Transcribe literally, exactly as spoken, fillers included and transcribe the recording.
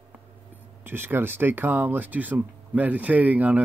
Just gotta stay calm. Let's do some meditating on